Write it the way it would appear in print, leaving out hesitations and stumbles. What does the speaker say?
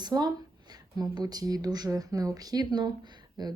Мабуть, їй дуже необхідно.